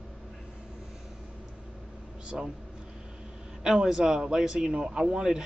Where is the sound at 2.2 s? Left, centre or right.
Right.